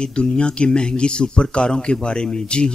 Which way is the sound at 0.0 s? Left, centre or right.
Left.